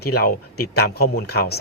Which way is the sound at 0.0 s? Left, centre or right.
Left.